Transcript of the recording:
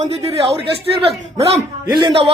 ಬಂದಿದ್ದೀರಿ, ಅವ್ರಿಗೆ ಎಷ್ಟು ಇರ್ಬೇಕು ಮೇಡಮ್ ಇಲ್ಲಿಂದ.